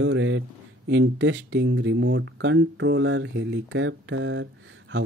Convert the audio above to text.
Interesting remote controller helicopter.